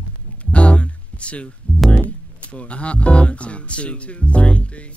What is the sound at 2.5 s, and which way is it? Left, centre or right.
Speech, left.